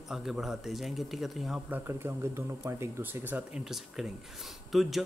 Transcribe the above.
आगे बढ़ाते जाएंगे, ठीक है। तो यहाँ पर आकर क्या होंगे, दोनों पॉइंट एक दूसरे के साथ इंटरसेक्ट करेंगे। तो जब